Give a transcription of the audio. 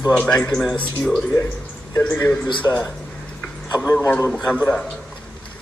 ಅಥವಾ ಬ್ಯಾಂಕಿನ CEO ಅವರಿಗೆ ಎಲ್ಲಿಗೆ ಒಂದು ದಿವಸ ಅಪ್ಲೋಡ್ ಮಾಡೋದ್ರ ಮುಖಾಂತರ.